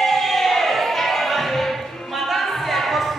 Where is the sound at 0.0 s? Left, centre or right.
Centre.